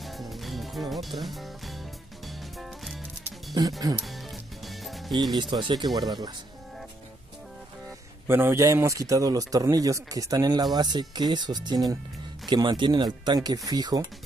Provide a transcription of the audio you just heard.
Lo mismo con la otra. Y listo, así hay que guardarlas. Bueno, ya hemos quitado los tornillos que están en la base que sostienen, que mantienen al tanque fijo.